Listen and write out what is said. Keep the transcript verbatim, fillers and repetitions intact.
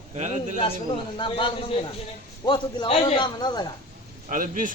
না, ভালো না, কত দিলাম নাম না জায়গা। আরে বিশ।